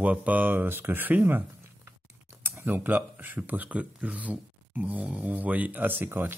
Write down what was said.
Voit pas ce que je filme. Donc là, je suppose que vous voyez assez correctement.